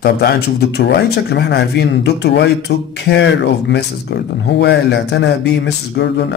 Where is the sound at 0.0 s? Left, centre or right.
Left.